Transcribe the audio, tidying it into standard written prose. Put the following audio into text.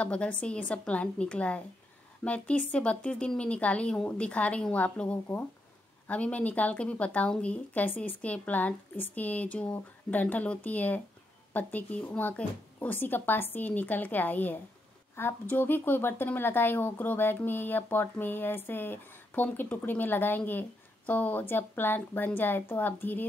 बगल से ये सब प्लांट निकला है। मैं 30 से 32 दिन में निकाली हूँ, दिखा रही हूँ आप लोगों को। अभी मैं निकाल के भी बताऊँगी कैसे इसके प्लांट, इसके जो डंठल होती है पत्ते की, वहाँ के उसी का पास से निकल के आई है। आप जो भी कोई बर्तन में लगाए हो, ग्रो बैग में या पॉट में या ऐसे फोम के टुकड़े में लगाएंगे तो जब प्लांट बन जाए तो आप धीरे।